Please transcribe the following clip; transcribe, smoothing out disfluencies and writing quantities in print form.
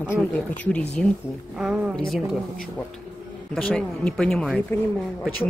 Я хочу резинку. Резинку я хочу, вот. Даша не понимает. Не понимаю. Почему?